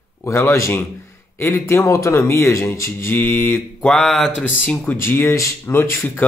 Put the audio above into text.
o reloginho. Ele tem uma autonomia, gente, de 4, 5 dias notificando.